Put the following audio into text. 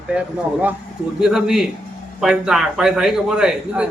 แต่พี่น้องเนาะ สูตรมีเท่านี้ ไปตากไปไสก็บ่ได้ มีแต่